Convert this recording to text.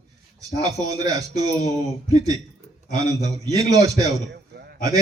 Staff ಅಂದರೆ ಅಷ್ಟು ಪ್ರೀತಿ ಆನಂದ್ ಅವರು. ಈಗಲೂ ಅಷ್ಟೇ ಅವರು. ಅದೇ.